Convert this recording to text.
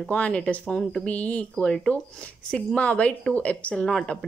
And it is found to be E equal to sigma by 2 epsilon naught.